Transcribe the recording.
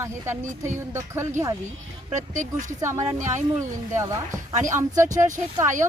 आहे, त्यांनी इथे येऊन दखल घ्यावी, प्रत्येक गोष्टीचा आम्हाला न्याय मिळवून द्यावा आणि आमचं चर्च हे कायम.